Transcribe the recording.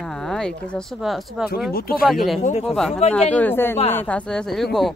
자, 이렇게 해서 수박을 저기 뭣도 호박이래. 달렸는데, 호박. 하나, 둘, 셋, 넷, 다섯, 여섯, 일곱.